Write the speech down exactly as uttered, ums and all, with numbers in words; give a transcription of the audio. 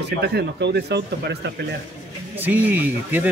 Porcentaje de nocaut es alto para esta pelea. Sí, tiene.